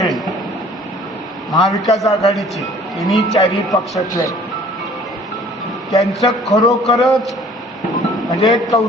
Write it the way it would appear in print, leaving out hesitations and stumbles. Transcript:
महाविकास आघाडीचे तिन्ही चारही पक्षातले, त्यांचं खरोखरच म्हणजे.